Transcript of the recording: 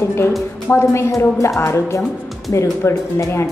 తింటే మధుమేహ రోగుల ఆరోగ్యం మెరుగుపడుతుందని.